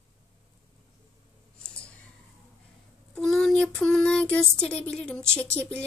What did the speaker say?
Bunun yapımını gösterebilirim, çekebilirim.